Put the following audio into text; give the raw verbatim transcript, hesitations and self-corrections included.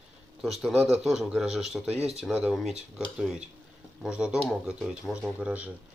То, что надо тоже в гараже что-то есть, и надо уметь готовить. Можно дома готовить, можно в гараже.